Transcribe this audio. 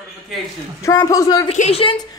Notifications. Turn on post notifications.